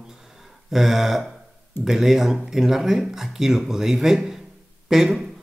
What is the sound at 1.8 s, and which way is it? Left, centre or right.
Speech, centre.